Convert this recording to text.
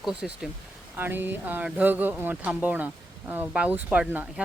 Ecosystem आणि ढग थांबवणं, पाऊस पडणं ह्या.